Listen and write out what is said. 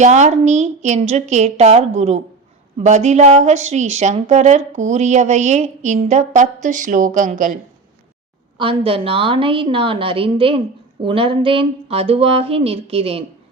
யார் நீ என்று கேட்டார் குரு. பதிலாக ஸ்ரீ சங்கரர் கூறியவையே இந்த 10 ஸ்லோகங்கள். அந்த நானை நான் அறிந்தேன், உணர்ந்தேன், அதுவாகி நிற்கிறேன்.